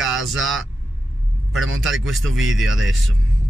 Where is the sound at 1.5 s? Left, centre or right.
Right.